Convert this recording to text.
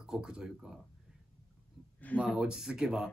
国というか、まあ落ち着けば。